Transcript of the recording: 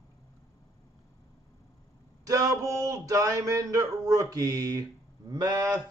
Double diamond rookie,